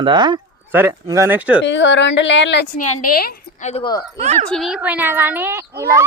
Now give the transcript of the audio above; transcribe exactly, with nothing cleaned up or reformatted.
ఉందా? సరే, ఇంకా నెక్స్ట్. ఇదిగో రెండు లేయర్లు వచ్చినాయండి. ఇదిగో ఇది చినిగిపోయినా కానీ ఇలా.